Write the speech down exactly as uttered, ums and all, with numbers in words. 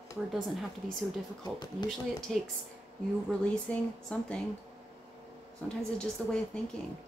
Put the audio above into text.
Or it doesn't have to be so difficult. But usually it takes you releasing something. Sometimes it's just a way of thinking.